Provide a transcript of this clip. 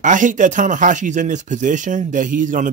I hate that Tanahashi's in this position, that he's going to